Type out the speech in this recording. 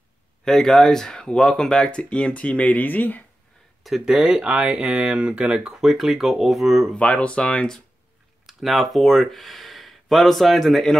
Hey guys, welcome back to EMT Made Easy. Today I am gonna quickly go over vital signs. Now for vital signs in the